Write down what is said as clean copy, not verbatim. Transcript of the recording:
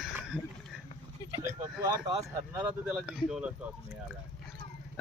अरे पप्पू, हा टॉस हरणारा, तू त्याला जिंकवला, टॉस मिळाला.